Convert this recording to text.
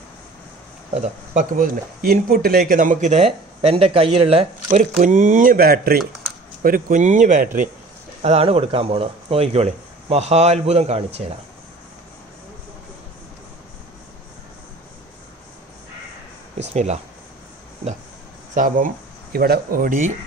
അതോ buck positive ഇൻപുട്ടിലേക്ക് നമുക്കിത് എന്റെ കയ്യിലുള്ള ഒരു കുഞ്ഞ് ബാറ്ററി അതാണ് കൊടുക്കാൻ പോണത്. നോക്കിക്കോളി, മഹാത്ഭുതം കാണിച്ചു തരാം. ബിസ്മില്ലാ. ഇതാ സംഭവം ഇവിടെ ഓടി.